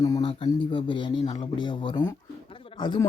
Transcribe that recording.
கண்டிப்பாக பிரியாணி நல்லபடியாக வரும். அது.